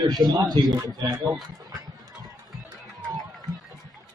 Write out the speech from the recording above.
Shamonte with the tackle.